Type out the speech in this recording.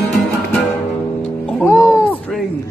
Oh no, the string.